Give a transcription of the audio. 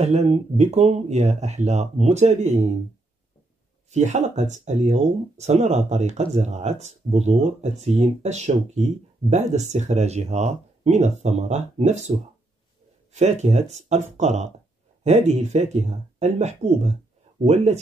أهلا بكم يا أحلى متابعين. في حلقة اليوم سنرى طريقة زراعة بذور التين الشوكي بعد استخراجها من الثمرة نفسها. فاكهة الفقراء، هذه الفاكهة المحبوبة والتي